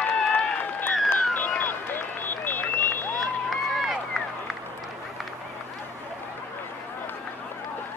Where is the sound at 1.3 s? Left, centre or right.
Left.